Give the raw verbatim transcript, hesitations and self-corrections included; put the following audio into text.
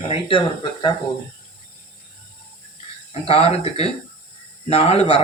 லைட்டாக வறுப்பட்டா போதும். காரத்துக்கு நாலு வர.